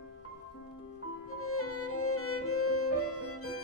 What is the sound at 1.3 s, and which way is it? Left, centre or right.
Music, left.